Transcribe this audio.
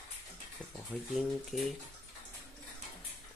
Hodinky.